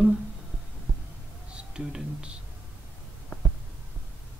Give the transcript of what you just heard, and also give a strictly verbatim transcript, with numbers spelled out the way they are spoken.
Students.